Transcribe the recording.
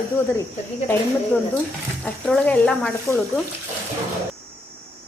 ಇದು ಅದ ರೀ ಟೈಮದ್ದೊಂದು, ಅಷ್ಟರೊಳಗೆ ಎಲ್ಲ ಮಾಡ್ಕೊಳ್ಳೋದು.